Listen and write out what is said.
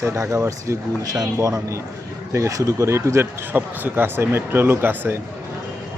Dhaka varsity, Gulshan, Banani থেকে শুরু করে A to Z সব কিছু কাছে, মেট্রো রেলও কাছে।